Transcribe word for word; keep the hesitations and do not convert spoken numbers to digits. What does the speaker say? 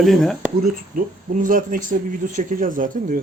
Yine Bluetooth'lu. Bunun zaten ekstra bir video çekeceğiz zaten de.